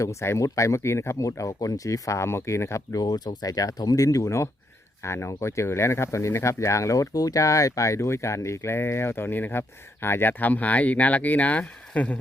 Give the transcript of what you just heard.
สงสัยมุดไปเมื่อกี้นะครับ มุดเอาก้นชี้ฟ้าเมื่อกี้นะครับ ดูสงสัยจะถมดินอยู่เนาะ น้องก็เจอแล้วนะครับ ตอนนี้นะครับยางรถกู้ใจไปด้วยกันอีกแล้วตอนนี้นะครับอย่าทำหายอีกนะลักกี้นะ